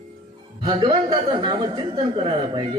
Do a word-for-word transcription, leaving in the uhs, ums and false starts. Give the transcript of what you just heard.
भगवंताचं नामचिंतन करायला पाहिजे.